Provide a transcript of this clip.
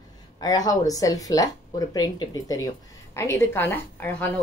அழகாக ஒரு செல்ஃபில் ஒரு பிரிண்ட் இப்படி தெரியும். அண்ட் இதுக்கான அழகான